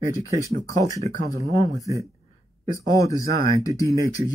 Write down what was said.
educational culture that comes along with it, is all designed to denature